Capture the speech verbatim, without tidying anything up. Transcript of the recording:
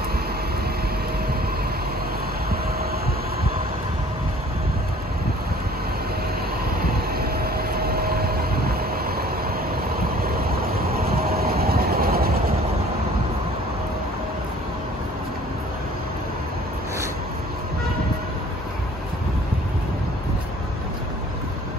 (no speech)